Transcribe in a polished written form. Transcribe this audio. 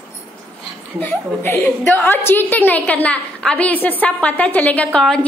दो और चीटिंग नहीं करना, अभी इसे सब पता चलेगा कौन।